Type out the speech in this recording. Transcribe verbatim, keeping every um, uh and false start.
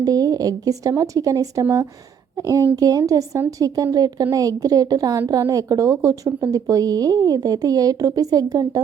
Egg ఇష్టమా, chicken ఇష్టమా? ఇంకేం చేస్తాం, చికెన్ రేట్ కన్నా ఎగ్ రేటు రాను రాను ఎక్కడో కూర్చుంటుంది పోయి. ఇదైతే eight rupees egg అంట.